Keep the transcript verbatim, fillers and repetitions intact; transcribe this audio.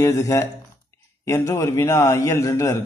எழுதுக என்று ஒரு வினா இயல் ரெண்டுல இருக்கு.